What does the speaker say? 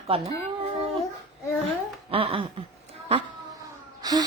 ก่อนนะ